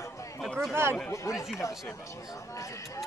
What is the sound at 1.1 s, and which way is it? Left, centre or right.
Speech, left.